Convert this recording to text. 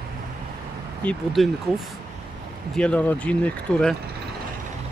I budynków wielorodzinnych, które